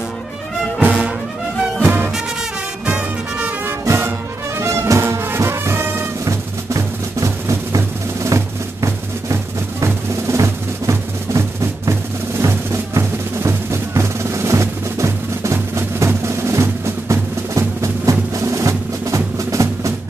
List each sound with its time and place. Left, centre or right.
0.7 s music: centre
1.8 s music: right
3.0 s music: centre
3.8 s music: right
6.2 s music: right
9.8 s drum: right
18.3 s music: right